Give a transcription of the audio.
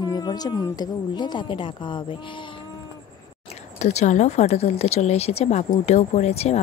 ঘুমিয়ে পড়েছে, ঘুম থেকে উঠলে তাকে ডাকা হবে। তো চলো ফটো তুলতে চলে এসেছে, বাবু উঠেও পড়েছে।